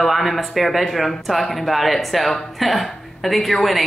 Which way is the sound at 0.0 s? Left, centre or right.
Centre.